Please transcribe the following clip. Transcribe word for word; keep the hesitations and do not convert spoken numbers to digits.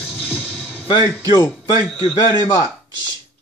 Thank you, thank you very much.